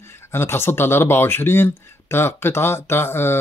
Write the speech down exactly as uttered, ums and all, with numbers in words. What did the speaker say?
أنا تحصلت على أربعة وعشرين تاع قطعة تاع.